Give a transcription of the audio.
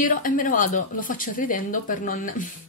Giro e me ne vado, lo faccio ridendo per non.